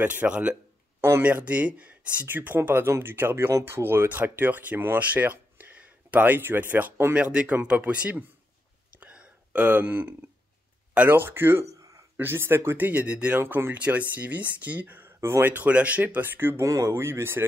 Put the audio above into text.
Vas te faire emmerder. Si tu prends par exemple du carburant pour tracteur qui est moins cher, pareil, tu vas te faire emmerder comme pas possible. Alors que juste à côté, il y a des délinquants multirécidivistes qui vont être relâchés parce que bon, oui, mais c'est la